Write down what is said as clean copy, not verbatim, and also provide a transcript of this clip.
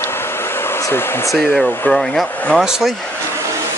So you can see they're all growing up nicely.